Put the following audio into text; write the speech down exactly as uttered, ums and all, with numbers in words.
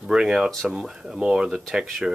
Bring out some more of the texture.